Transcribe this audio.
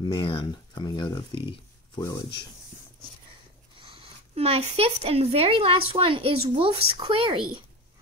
Man coming out of the foliage. My fifth and very last one is Wolf's Quarry.